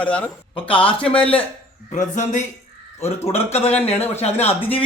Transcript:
അപ്പൊ കാർഷിക മേഖല പ്രതിസന്ധി ഒരു തുടർക്കഥ തന്നെയാണ്. പക്ഷെ അതിനെ.